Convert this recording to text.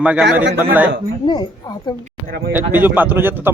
ગામે રીત બદલાય. નહીં, આ તો એક બીજું પાત્રું છે તો.